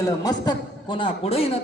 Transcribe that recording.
मस्तक कोणा पुढेही न.